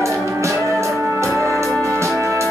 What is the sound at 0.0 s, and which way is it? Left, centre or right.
Music, right.